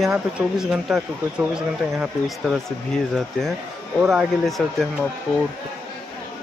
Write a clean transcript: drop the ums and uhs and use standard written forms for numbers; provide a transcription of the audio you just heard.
यहाँ पे 24 घंटा, क्योंकि 24 घंटा यहाँ पे इस तरह से भीड़ रहते हैं। और आगे ले चलते हैं हम आपको।